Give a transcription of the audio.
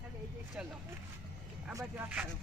ચલો, આ બાજુ આવતા રહો.